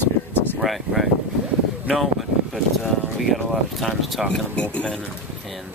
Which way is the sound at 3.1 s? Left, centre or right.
Centre.